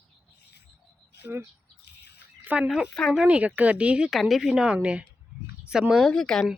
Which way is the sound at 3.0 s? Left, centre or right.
Centre.